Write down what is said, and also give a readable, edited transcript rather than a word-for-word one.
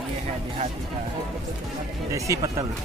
ये है देहाती का देसी पत्तल।